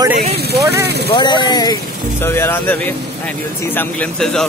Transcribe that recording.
Boarding, boarding, boarding. So we are on the way and you'll see some glimpses of